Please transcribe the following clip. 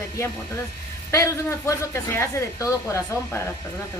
De tiempo, entonces, pero es un esfuerzo que se hace de todo corazón para las personas que